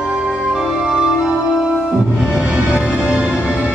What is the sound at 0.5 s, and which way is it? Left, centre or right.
Music, centre.